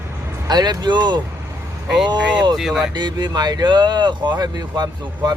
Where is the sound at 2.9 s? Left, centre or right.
Right.